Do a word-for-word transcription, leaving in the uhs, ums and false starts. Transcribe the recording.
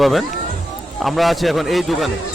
পাবেন। আমরা আছি এখন এই দোকানে।